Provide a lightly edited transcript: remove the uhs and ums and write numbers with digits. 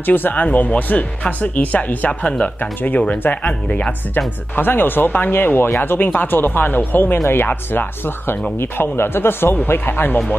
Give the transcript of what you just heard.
就是按摩模式，它是一下一下喷的，感觉有人在按你的牙齿这样子。好像有时候半夜我牙周病发作的话呢，我后面的牙齿啊是很容易痛的，这个时候我会开按摩模。